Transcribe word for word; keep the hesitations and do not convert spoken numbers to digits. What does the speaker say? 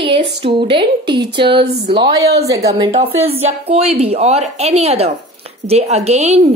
Student, teachers, lawyers या government office या कोई भी और any other, they again.